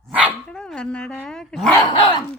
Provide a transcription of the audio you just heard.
എങ്കടാ വരണടാ.